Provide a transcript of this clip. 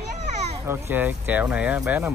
Ok, kẹo này á, bé nó.